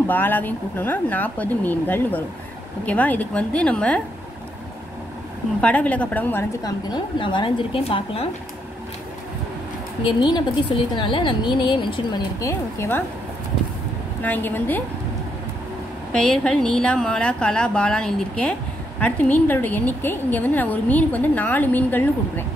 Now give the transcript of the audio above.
பாலாவையும் கூட்டினோம்னா 40 மீன்கள்னு வரும். ஓகேவா? இதுக்கு வந்து நம்ம பட விளக்கப்படமும் வரைஞ்சி காமிக்கணும். நான் வரைஞ்சிருக்கேன், பார்க்கலாம். இங்கே மீனை பற்றி சொல்லியிருக்கனால நான் மீனையே மென்ஷன் பண்ணியிருக்கேன். ஓகேவா? நான் இங்கே வந்து பெயர்கள் நீலா, மாலா, கலா, பாலான்னு எழுதியிருக்கேன். அடுத்து மீன்களோட எண்ணிக்கை இங்கே வந்து நான் ஒரு மீனுக்கு வந்து 4 மீன்கள்னு கொடுக்குறேன்.